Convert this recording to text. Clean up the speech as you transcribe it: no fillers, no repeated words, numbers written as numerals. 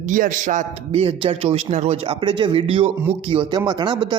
11/7/2024ના રોજ આપણે જે વિડીયો મૂક્યો તેમાં ઘણા બધા.